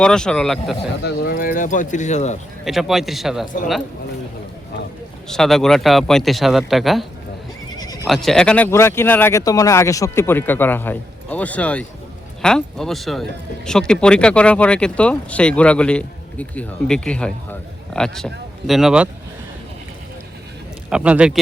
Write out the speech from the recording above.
বড় সড়ো লাগতেছে। সাদা ঘোড়াটা এটা 35,000। এটা 35,000 না? সাদা ঘোড়াটা 35,000 টাকা। আচ্ছা, এখানে ঘোড়া কেনার আগে তো মনে হয় আগে শক্তি পরীক্ষা করা হয়। অবশ্যই। হ্যাঁ, অবশ্যই। শক্তি পরীক্ষা করার পরে কিন্তু সেই ঘোড়াগুলি বিক্রি হয়। বিক্রি হয়। হয়। আচ্ছা, ধন্যবাদ আপনাদেরকে।